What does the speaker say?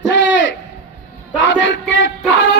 তাদেরকে কারো।